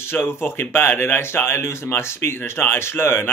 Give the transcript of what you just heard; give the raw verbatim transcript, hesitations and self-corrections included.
So fucking bad that I started losing my speech and I started slurring.